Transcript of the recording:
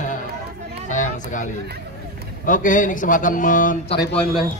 Sayang sekali. Oke, ini kesempatan mencari poin oleh.